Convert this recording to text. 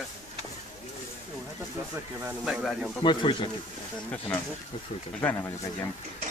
Jó, hát akkor ezt meg kell várni. Megvárjuk. Majd folytatjuk. Köszönöm. Most benne vagyok egy ilyen.